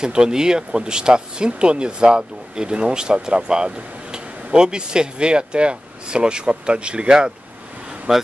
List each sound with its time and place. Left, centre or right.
0.0 s speech: centre